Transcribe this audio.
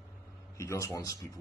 He just wants people.